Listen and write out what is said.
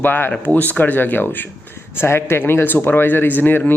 12 પુષ્કળ જગ્યાઓ છે. સહાયક ટેકનિકલ સુપરવાઇઝર ઇજનેરની.